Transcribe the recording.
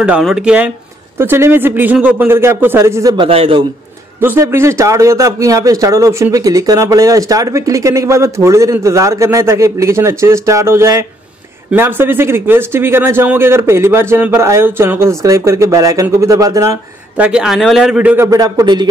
Download किया है। तो चलिए मैं इस एप्लीकेशन को ओपन करके आपको सारी चीजें बता देता हूँ। दोस्तों एप्लीकेशन स्टार्ट हो जाता है, आपको यहाँ पे स्टार्ट वाले ऑप्शन पे क्लिक करना पड़ेगा। स्टार्ट पे क्लिक करने के बाद में थोड़ी देर इंतजार करना है ताकि एप्लीकेशन अच्छे से स्टार्ट हो जाए। मैं आप सभी से एक रिक्वेस्ट भी करना चाहूंगा कि अगर पहली बार चैनल पर आए हो तो चैनल को सब्सक्राइब करके बेल आइकन को भी दबा देना ताकि आने वाले हर वीडियो का अपडेट आपको डेली।